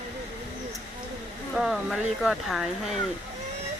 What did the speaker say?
ก็มารีก็ถ่ายให้